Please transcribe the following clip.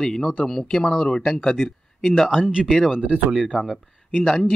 இன்னொருத்தர் முக்கியமான ஒரு விட்டம் கதிர். இந்த 5 பேரை வந்துட்டு சொல்லியிருக்காங்க. இந்த 5